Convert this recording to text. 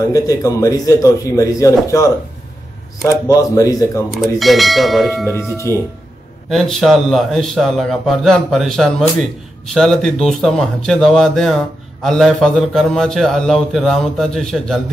سنگتے کم مریض ایں، تو شی مریضیان بچار، سک باز مریض ایں، کم مریضیان بچار، بارے شی مریضی چی ایں؟ انشاءاللہ، انشاءاللہ گپار جان، پریشان مبی۔ انشاءاللہ تئی دوستا ما ہنچیں دوا دیاں، اللہ فضل کرما چے، اللہ وتی رحمتا چے، شے جلدی۔